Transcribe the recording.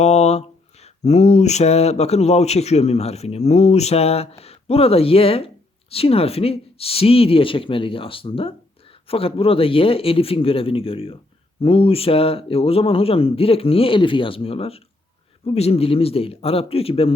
Musa. Bakın vav çekiyor mim harfini. Musa. Burada y sin harfini si diye çekmeliydi aslında. Fakat burada y elifin görevini görüyor. Musa. O zaman hocam direkt niye elifi yazmıyorlar? Bu bizim dilimiz değil. Arap diyor ki ben